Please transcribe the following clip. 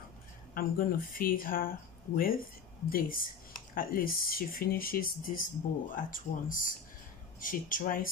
I'm gonna feed her with this. At least she finishes this bowl at once. She tries.